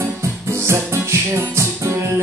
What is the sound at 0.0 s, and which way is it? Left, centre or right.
Music, right.